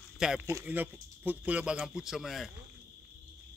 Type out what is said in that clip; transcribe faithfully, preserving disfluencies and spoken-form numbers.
Tie, put, you know, put, pull a bag and put some in there.